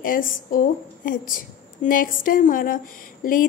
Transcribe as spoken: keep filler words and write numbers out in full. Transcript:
S O H. Next है हमारा।